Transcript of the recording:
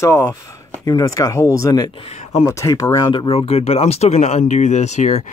Off, even though it's got holes in it. I'm gonna tape around it real good, but I'm still gonna undo this here.